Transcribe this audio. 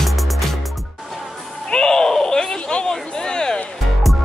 Oh, it was almost there.